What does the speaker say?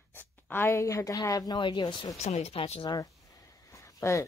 I have no idea what some of these patches are. But